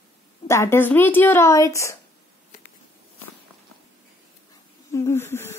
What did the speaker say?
That is meteoroids.